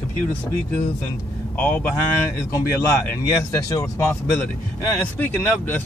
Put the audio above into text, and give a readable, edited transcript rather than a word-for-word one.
Computer speakers and all behind it is going to be a lot. And yes, that's your responsibility. And speaking of